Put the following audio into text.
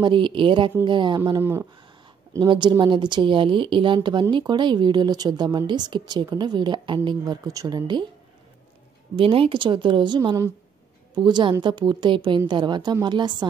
మరి ఏ రకంగా మనము నిమజ్జనం అనేది చేయాలి, ఇలాంటివన్నీ కూడా ఈ వీడియోలో చూద్దామండి. స్కిప్ చేయకుండా వీడియో ఎండింగ్ వరకు చూడండి. వినాయక చవితి రోజు మనం పూజ అంతా పూర్తి అయిపోయిన తర్వాత మరలా.